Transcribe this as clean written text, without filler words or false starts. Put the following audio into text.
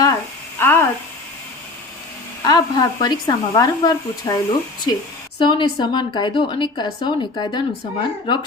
આ ભાગ પરીક્ષામાં વારંવાર પૂછાયેલો છે. સૌને સમાન કાયદો અને સૌને કાયદાનું સમાન રક્ષણ.